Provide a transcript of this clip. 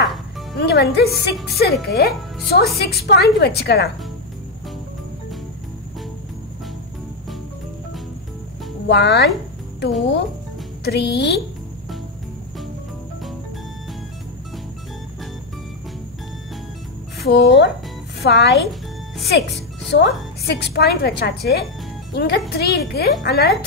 இங்கே வந்து 6 இருக்கு. ஸோ 6 பாயிண்ட் வச்சுக்கலாம். 1 2 3 4 5 6. ஸோ 6 பாயிண்ட் வச்சாச்சு. இங்கே 3 இருக்கு, அதனால.